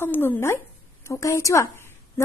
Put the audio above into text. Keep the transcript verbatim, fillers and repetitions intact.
Không ngừng đấy. Ok chưa?